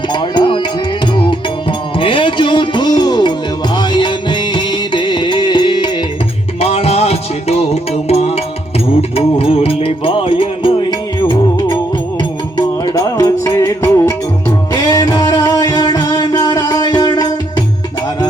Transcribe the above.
માળા છે ડોકમાં. એ જૂઠું લેવાય નહીં રે, માળા છે ડોકમાં. જૂઠું લેવાય નહીં હો, માળા છે ડોકમાં. એ નારાયણ નારાયણ. નારાયણ.